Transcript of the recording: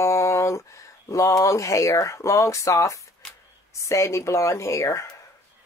Long, long hair, long, soft, sandy blonde hair.